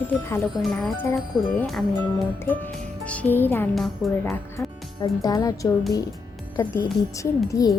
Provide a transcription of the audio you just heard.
দিয়ে ভালো করে নাড়াচাড়া করে আমি এর মধ্যে সেই রান্না করে রাখা ডালার চর্বিটা দিয়ে দিচ্ছি। দিয়ে।